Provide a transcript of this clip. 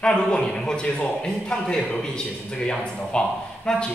那如果你能够接受，它们可以合并写成这个样子的话，那解。